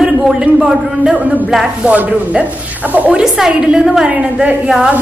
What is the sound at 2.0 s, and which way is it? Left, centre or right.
Speech, right.